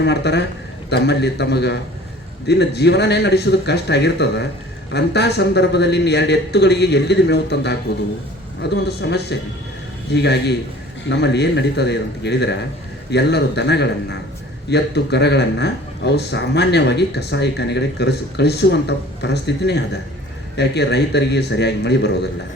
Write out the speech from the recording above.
ಮಾಡ್ತಾರೆ, ತಮ್ಮಲ್ಲಿ ತಮಗೆ ದಿನ ಜೀವನನೇ ನಡೆಸೋದು ಕಷ್ಟ ಆಗಿರ್ತದ. ಅಂಥ ಸಂದರ್ಭದಲ್ಲಿ ಇನ್ನು ಎರಡು ಎತ್ತುಗಳಿಗೆ ಎಲ್ಲಿದ ಮೇವು ತಂದು ಹಾಕೋದು, ಅದು ಒಂದು ಸಮಸ್ಯೆ. ಹೀಗಾಗಿ ನಮ್ಮಲ್ಲಿ ಏನು ನಡೀತದೆ ಅಂತ ಕೇಳಿದ್ರೆ, ಎಲ್ಲರೂ ದನಗಳನ್ನು, ಎತ್ತು ಕರಗಳನ್ನು ಅವು ಸಾಮಾನ್ಯವಾಗಿ ಕಸಾಯಿಖಾನೆಗಳಿಗೆ ಕಳಿಸುವಂಥ ಪರಿಸ್ಥಿತಿನೇ ಅದ. ಯಾಕೆ ರೈತರಿಗೆ ಸರಿಯಾಗಿ ಮಳೆ ಬರೋದಿಲ್ಲ.